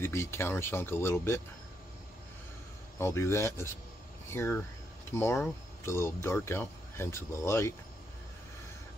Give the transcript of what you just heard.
To be countersunk a little bit. I'll do that this here tomorrow. It's a little dark out, hence the light.